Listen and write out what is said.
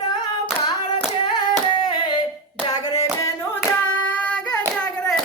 પાર છે રે. જાગરે બેનું જાગ, જાગરે.